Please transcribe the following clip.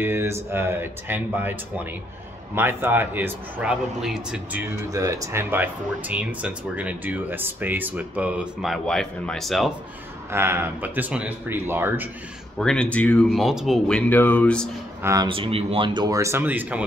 Is a 10 by 20. My thought is probably to do the 10 by 14 since we're gonna do a space with both my wife and myself. But this one is pretty large. We're gonna do multiple windows. There's gonna be one door. Some of these come with